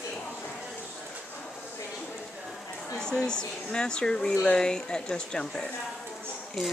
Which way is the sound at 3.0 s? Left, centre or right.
Centre.